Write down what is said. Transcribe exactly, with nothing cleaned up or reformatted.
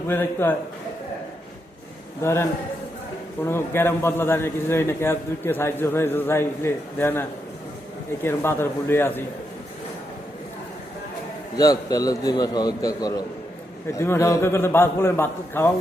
ঘুরে দেখতে হয়। ধরেন কোনো গ্যারাম বদলা যায় না, কিছু যায় না, কে দুইটা সাহায্য সাহায্য চাইলে দেয় না, এই কেরম বাজার পুলিয়ে আছি। যাক, তাহলে দুই মাস অপেক্ষা করো। এই দুই মাস অপেক্ষা করতে বাস বলে ভাত খাওয়া।